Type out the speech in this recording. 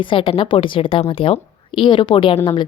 നൈസായിട്ട് തന്നെ പൊടിച്ചെടുത്താൽ മതിയാവും. ഈ ഒരു പൊടിയാണ് നമ്മൾ